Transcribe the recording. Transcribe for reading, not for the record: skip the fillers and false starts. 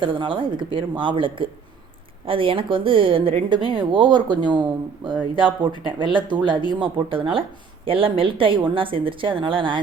தான் இதுக்கு பேர் மாவிளக்கு. அது எனக்கு வந்து அந்த ரெண்டுமே ஓவர் கொஞ்சம் இதாக போட்டுட்டேன். வெள்ளைத்தூள் அதிகமாக போட்டதுனால எல்லாம் மெல்ட் ஆகி ஒன்றா சேர்ந்துருச்சு. அதனால் நான்.